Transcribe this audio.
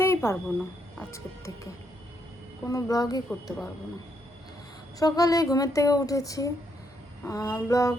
পারবো না আজকের থেকে, কোনো ব্লগই করতে পারবো না। সকালে ঘুমের থেকে উঠেছি, ব্লগ।